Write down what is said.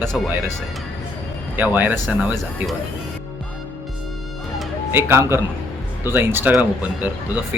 छोटासा व्हायरस आहे. त्या व्हायरसचं नाव आहे जातीवाद. एक काम कर ना, तुझा इंस्टाग्राम ओपन कर, तुझा.